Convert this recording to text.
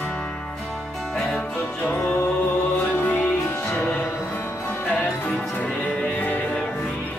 And the joy we share as we tarry.